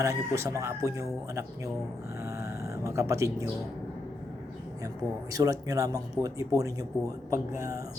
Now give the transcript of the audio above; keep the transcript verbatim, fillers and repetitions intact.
Nyo po sa mga apo nyo, anak nyo, uh, mga kapatid nyo. Yan po. Isulat nyo lamang po at ipunin nyo po. Pag uh,